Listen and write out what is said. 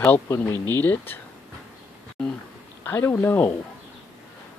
Help when we need it? I don't know.